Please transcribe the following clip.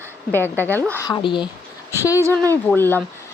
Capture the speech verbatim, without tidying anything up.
ব্যাগটা গেল হারিয়ে। সেই জন্যই বললাম।